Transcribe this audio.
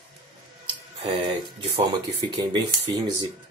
De forma que fiquem bem firmes e